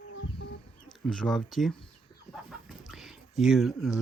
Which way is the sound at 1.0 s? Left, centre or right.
Centre.